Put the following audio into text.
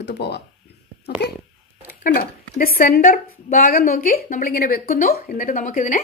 പോവാം. ഓക്കെ, കണ്ടോ, ഇതിന്റെ സെന്റർ ഭാഗം നോക്കി നമ്മളിങ്ങനെ വെക്കുന്നു. എന്നിട്ട് നമുക്കിതിനെ